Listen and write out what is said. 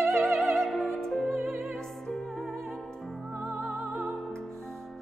Eigotist and drunk.